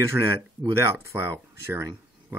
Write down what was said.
Internet without file sharing.